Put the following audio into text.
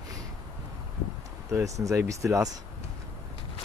To jest ten zajebisty las.